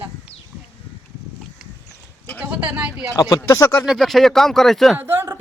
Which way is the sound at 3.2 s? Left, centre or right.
Left.